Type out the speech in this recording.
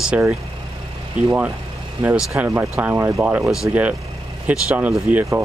You want, and that was kind of my plan when I bought it, was to get it hitched onto the vehicle.